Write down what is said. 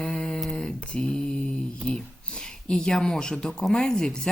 І я можу до комедії взяти.